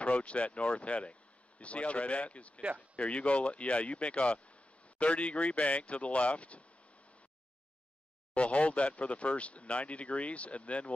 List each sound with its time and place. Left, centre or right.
0.0 s speech: left
8.4 s speech: left